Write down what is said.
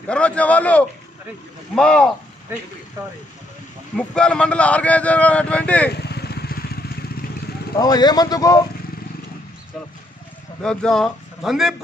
Corona వచ్చిన వాళ్ళు మా ముప్కాల్ మండల ఆర్గనైజర్ అయినటువంటి హేమంత్కు, సందీప్.